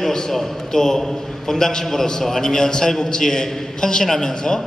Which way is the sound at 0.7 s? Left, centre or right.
Centre.